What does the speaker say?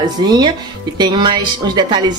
Rosinha e tem uns detalhes.